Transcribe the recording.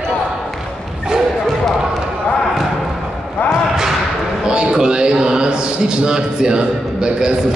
No i kolejna śliczna akcja BKS-u.